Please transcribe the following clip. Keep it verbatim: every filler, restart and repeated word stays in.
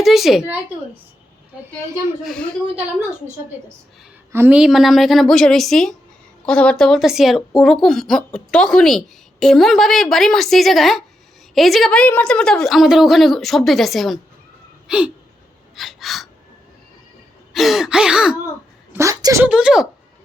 হইছে। আমি মানে আমরা এখানে বসে রইছি, কথাবার্তা বলতেছি, আর ওরকম তখনই এমনভাবে বাড়ি মারছে এই জায়গায়, এই জায়গায় বাড়ি মারতে মারতে আমাদের ওখানে শব্দ হইতেছে এখন। হায় হ্যাঁ, বাচ্চা সব দুটো।